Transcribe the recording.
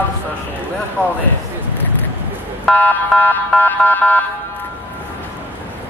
Soshin, liels paldies!